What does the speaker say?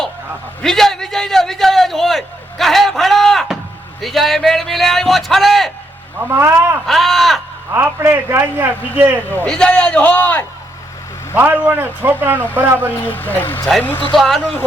વિજય વિજય ને વિજય જ હોય. કહે ભણા, વિજય મેળવી લે આવ્યો છે ને? મામા. હા. આપણે જાય વિજય જ હોય. વિજય જ હોય. મારું અને છોકરાનું બરાબર ઈ જ જાય. જયમું તો આનું.